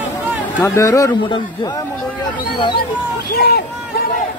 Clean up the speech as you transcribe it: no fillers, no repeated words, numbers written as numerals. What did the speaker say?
Na dero rumo da je.